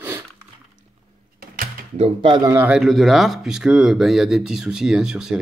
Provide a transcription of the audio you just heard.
Donc pas dans la règle de l'art, puisque ben, il y a des petits soucis hein, sur ces